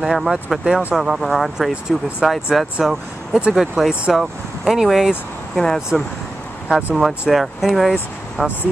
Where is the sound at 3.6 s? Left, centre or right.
Centre.